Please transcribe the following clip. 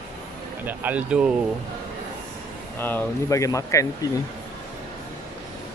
Ada Aldo. Ni bagian makan tepi ni.